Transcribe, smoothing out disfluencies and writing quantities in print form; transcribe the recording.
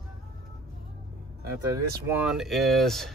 After this one is